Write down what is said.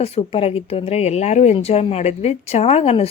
ಸೂಪರಾಗಿತ್ತು ಅಂದರೆ ಎಲ್ಲರೂ ಎಂಜಾಯ್ ಮಾಡಿದ್ವಿ, ಚೆನ್ನಾಗಿ ಅನ್ನಿಸ್ತು.